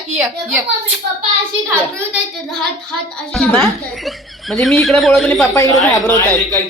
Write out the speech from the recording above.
ये ये. Mummy papa अशी घाबरवत आहेत, हात हात असे ना? घाबरवत आहेत. म्हणजे मी इकडे बोलत आणि पप्पा इकडे घाबरवत आहेत.